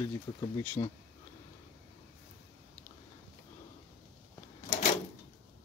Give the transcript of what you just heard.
Как обычно.